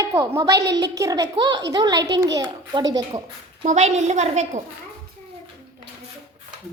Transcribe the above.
Mobile ಇಲ್ಲಿಕ್ಕಿರಬೇಕು, ಇದು lighting ಹೊಡಿಬೇಕು, mobile ಇಲ್ಲಿ ಬರಬೇಕು.